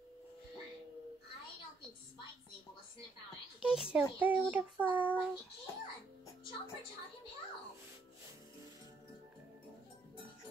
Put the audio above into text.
I don't think Spike's able to sniff out anything. It's so beautiful. But he can. Chopper taught him how.